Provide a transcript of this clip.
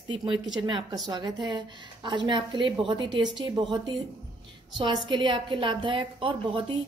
दीप मोहित kitchen में आपका स्वागत है। आज मैं आपके लिए बहुत ही टेस्टी, बहुत ही स्वास्थ्य के लिए आपके लाभदायक और बहुत ही